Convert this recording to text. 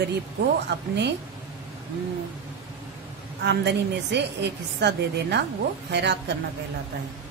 गरीब को अपने आमदनी में से एक हिस्सा दे देना, वो खैरात करना कहलाता है।